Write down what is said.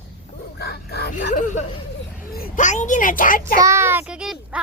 방귀나 잘 자, 그게.